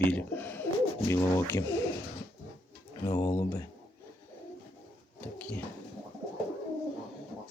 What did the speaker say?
Білі, білоокі голуби. Такі.